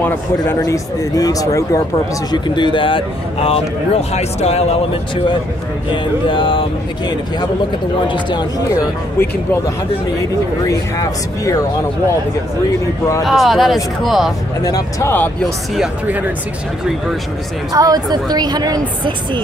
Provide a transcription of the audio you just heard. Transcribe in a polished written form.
Want to put it underneath the eaves for outdoor purposes, you can do that. Real high style element to it. And again, if you have a look at the one just down here, we can build a 180 degree half sphere on a wall to get really broad Oh, that is cool. And then up top, you'll see a 360 degree version of the same speaker. Oh, it's the 360.